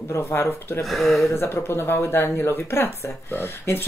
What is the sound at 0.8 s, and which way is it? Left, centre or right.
Speech, centre.